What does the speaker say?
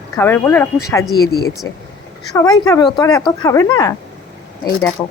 খাবে বলে এরকম সাজিয়ে দিয়েছে। সবাই খাবে, ও তো আর এত খাবে না। এই দেখো।